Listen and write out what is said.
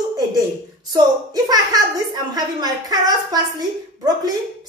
A day. So if I have this, I'm having my carrots, parsley, broccoli,